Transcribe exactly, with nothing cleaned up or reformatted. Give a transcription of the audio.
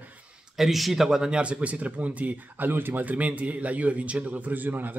È riuscita a guadagnarsi questi tre punti all'ultimo, altrimenti la Juve vincendo col Frosinone.